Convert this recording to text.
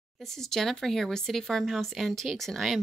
This is Jennifer here with City Farmhouse Antiques, and I am